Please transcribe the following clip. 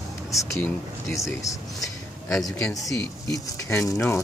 Skin disease. As you can see, it cannot.